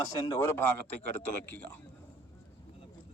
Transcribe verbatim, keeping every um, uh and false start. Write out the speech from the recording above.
ഒരു ഭാഗത്തേക്ക് എടുത്തു വെക്കുക.